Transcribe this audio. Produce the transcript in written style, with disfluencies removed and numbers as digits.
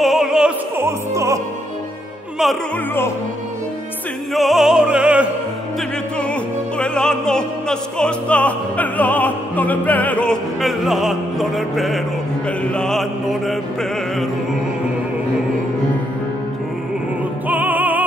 Nascosta, Marullo, signore, dimmi tu dove l'hanno nascosta. E là non è vero, e là non è vero, e là non è vero. Tutto.